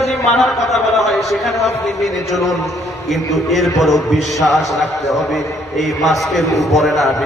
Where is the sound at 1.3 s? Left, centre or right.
Centre.